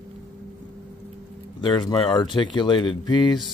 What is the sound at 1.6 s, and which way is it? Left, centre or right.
Speech, centre.